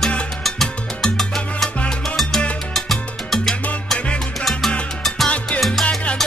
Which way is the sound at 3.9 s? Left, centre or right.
Left.